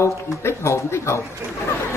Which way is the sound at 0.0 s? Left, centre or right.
Left.